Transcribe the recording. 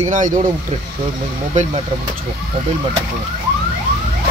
இதோட விட்டுரு, மொபைல் மேட்ரை முடிச்சிடுவோம். மொபைல் மேட்ரு போவோம்.